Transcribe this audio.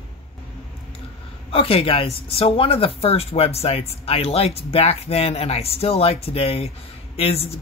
Okay guys, so one of the first websites I liked back then and I still like today is